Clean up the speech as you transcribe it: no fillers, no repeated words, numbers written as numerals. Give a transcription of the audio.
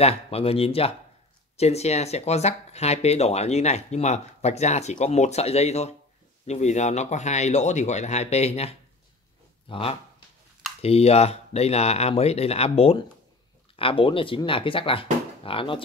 Đây, mọi người nhìn chưa? Trên xe sẽ có rắc 2P đỏ như này, nhưng mà vạch ra chỉ có một sợi dây thôi. Nhưng vì nó có hai lỗ thì gọi là 2P nhá. Đó. Thì đây là A mấy? Đây là A4. A4 là chính là cái rắc này. Đó, nó.